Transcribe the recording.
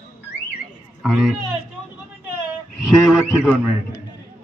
आणि शेवटचे 2 मिनिट.